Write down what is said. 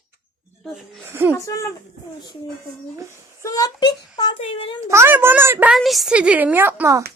Dur. Ha, sonra şimdi yapabiliriz. Sonra bir baltayı verelim de. Hayır, bana ben hissederim, yapma.